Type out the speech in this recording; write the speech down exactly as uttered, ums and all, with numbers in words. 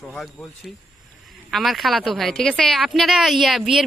সোহাগ বলছি। আমার খালাতো ভাই, ঠিক আছে। আপনারা ইয়া বিয়ের।